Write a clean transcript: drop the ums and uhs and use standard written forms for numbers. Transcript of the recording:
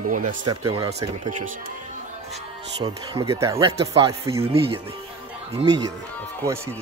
The one that stepped in when I was taking the pictures. So I'm gonna get that rectified for you immediately. Immediately. Of course, he